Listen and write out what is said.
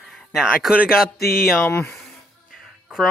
Now, I could have got the chrome.